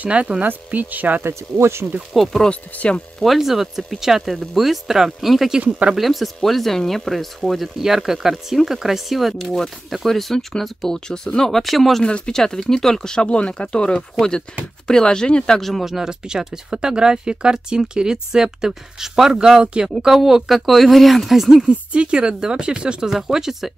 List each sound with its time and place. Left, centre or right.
0.0 s speech: right
1.2 s speech: right
2.1 s speech: centre
2.5 s speech: left
3.2 s speech: centre
5.6 s speech: right
5.9 s speech: centre
12.0 s speech: centre
12.4 s speech: centre
15.8 s speech: centre
21.6 s speech: right